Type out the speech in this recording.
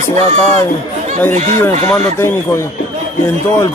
Se da acá en la directiva, en el comando técnico y en todo el